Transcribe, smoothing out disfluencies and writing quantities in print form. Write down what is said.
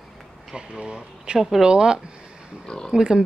Chop it all up. Chop it all up. We can.